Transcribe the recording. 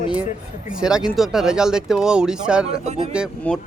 নিয়ে সেরা কিন্তু একটা রেজাল্ট দেখতে পাবো উড়িষ্যার বুকে। মোট।